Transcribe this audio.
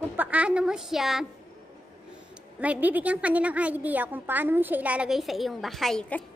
Kung paano mo siya, may bibigyan ka nilang idea kung paano mo siya ilalagay sa iyong bahay.